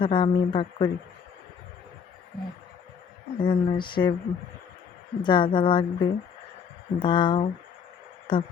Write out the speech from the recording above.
আমি ভাগ করি। এই জন্য সে যা যা লাগবে দাও।